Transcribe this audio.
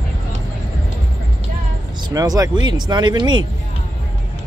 Smells like weed, and it's not even me.